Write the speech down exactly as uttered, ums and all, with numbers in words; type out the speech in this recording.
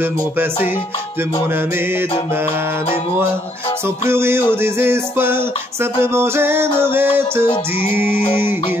De mon passé, de mon âme et de ma mémoire, sans pleurer au désespoir, simplement j'aimerais te dire.